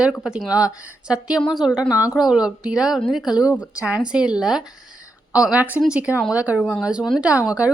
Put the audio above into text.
இருக்குது பார்த்தீங்களா? சத்தியமாக சொல்கிறேன், நான் கூட அவ்வளோ அப்படிலாம் வந்து கழுவ சான்ஸே இல்லை. அவங்க மேக்ஸிமம் சிக்கன் அவங்க தான் கழுவுவாங்க. ஸோ வந்துட்டு அவங்க.